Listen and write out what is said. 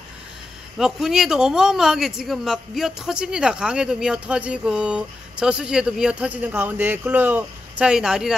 막 군위에도 어마어마하게 지금 막 미어 터집니다. 강에도 미어 터지고 저수지에도 미어 터지는 가운데 근로자의 날이라.